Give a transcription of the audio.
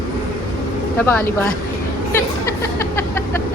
हे बघ, आली बाहेर.